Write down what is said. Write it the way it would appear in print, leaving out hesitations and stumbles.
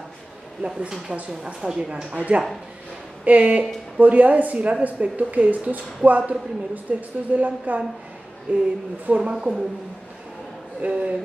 La presentación hasta llegar allá. Podría decir al respecto que estos cuatro primeros textos de Lacan forman como un